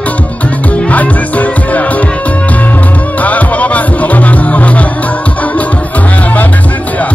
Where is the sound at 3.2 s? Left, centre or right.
Left.